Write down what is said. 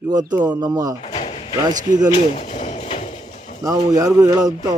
ಇವತ್ತು ನಮ್ಮ ರಾಜಕೀಯದಲ್ಲಿ ನಾವು ಯಾರಿಗೂ ಹೇಳೋಂಥ.